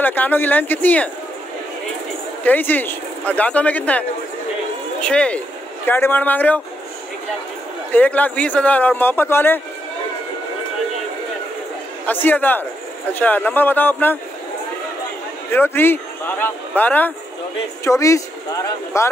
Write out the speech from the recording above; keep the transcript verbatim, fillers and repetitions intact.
कानों की लेंथ कितनी है? तेईस इंच। और दांतों में कितना है? छः। क्या डिमांड मांग रहे हो? एक लाख बीस हज़ार। और मोहब्बत वाले अस्सी हज़ार। अच्छा, नंबर बताओ अपना। जीरो थ्री बारह चौबीस बारह।